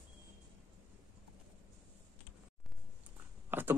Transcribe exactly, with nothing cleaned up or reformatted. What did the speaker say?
ಅರ್ಥ.